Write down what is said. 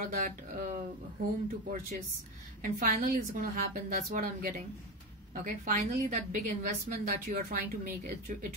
that home to purchase, and finally it's going to happen. That's what I'm getting. Okay, finally that big investment that you are trying to make, it